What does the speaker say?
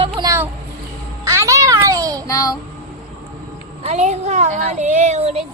বাবু নাও। আরে আরে। নাও। আরে বাবা রে, ওরে।